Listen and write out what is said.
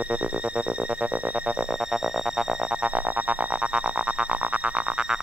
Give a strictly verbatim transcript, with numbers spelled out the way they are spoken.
(no speech)